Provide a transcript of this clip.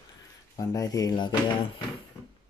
Còn đây thì là cái.